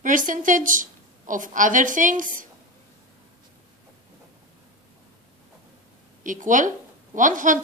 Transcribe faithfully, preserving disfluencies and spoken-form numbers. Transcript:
Percentage of other things equal one hundred.